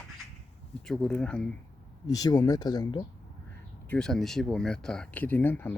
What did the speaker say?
이쪽으로는 한 25m 정도, 이쪽에서 한 25m, 길이는 한